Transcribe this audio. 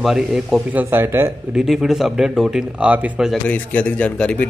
हमारी एक official site है ddfeedsupdate.in, आप इस पर जाकर इसकी अधिक जानकारी भी।